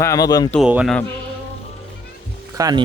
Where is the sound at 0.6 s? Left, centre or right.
Centre.